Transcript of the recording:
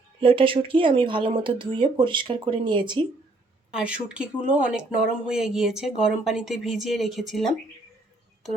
লইটা শুটকি আমি ভালো মতো ধুয়ে পরিষ্কার করে নিয়েছি। আর শুটকিগুলো অনেক নরম হয়ে গিয়েছে, গরম পানিতে ভিজিয়ে রেখেছিলাম। তো।